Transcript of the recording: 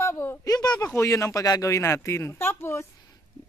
Yung papa ko, yun ang pagagawin natin. Tapos?